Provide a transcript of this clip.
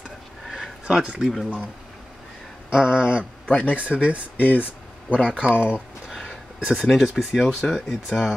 So I just leave it alone. Right next to this is what I call, it's a Sinningia speciosa. It's a